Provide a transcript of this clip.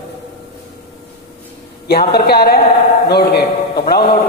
यहाँ पर क्या आ रहा है? Not gate, तो बनाओ नॉट.